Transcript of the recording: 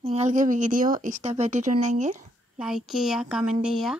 നിങ്ങൾക്ക് വീഡിയോ ഇഷ്ടപ്പെട്ടിട്ടുണ്ടെങ്കിൽ ലൈക്ക് ചെയ്യുക, കമൻറ്റ് ചെയ്യുക.